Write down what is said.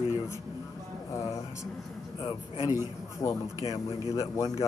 Of any form of gambling. He let one guy.